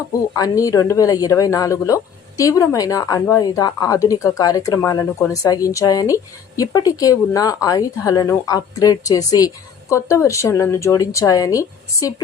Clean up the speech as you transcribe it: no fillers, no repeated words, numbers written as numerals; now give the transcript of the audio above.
అన్ని 2024లో తీవ్రమైన అణ్వాయుధ ఆధునిక కార్యక్రమాలను కొనసాగించాయని, ఇప్పటికే ఉన్న ఆయుధాలను అప్గ్రేడ్ చేసి కొత్త వెర్షన్లను జోడించాయని సిప్రి.